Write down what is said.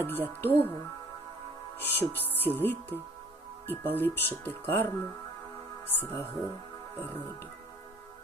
Для того, щоб зцілити і поліпшити карму свого роду.